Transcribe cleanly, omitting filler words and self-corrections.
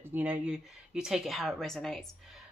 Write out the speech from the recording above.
You know, you take it how it resonates.